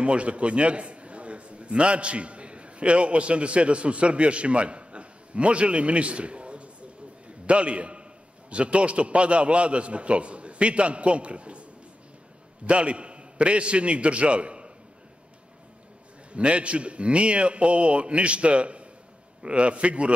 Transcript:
Možda kod njega. Znači, evo 80 da sam Srbija šimalj. Može li, ministre, da li je za to što pada vlada zbog toga? Pitam konkretno. Da li predsjednik države, neću, nije ovo ništa figura.